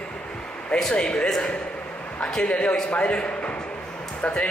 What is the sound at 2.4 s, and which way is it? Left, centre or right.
Speech, left.